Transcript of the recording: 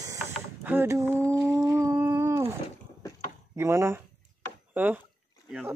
Aduh. Gimana? Hah?